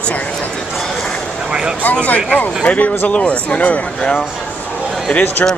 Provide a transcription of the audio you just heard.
Sorry, I felt it. That might help. I was like, whoa. Maybe it was a lure. Who knew? You know? It is German.